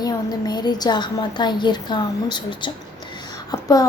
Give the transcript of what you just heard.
வந்து மேரேஜ் ஆகாமல் தான் இருக்கான் அப்படின்னு சொல்லிச்சான். அப்போ.